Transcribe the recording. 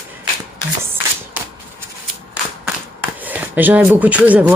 Merci. J'aurais beaucoup de choses à vous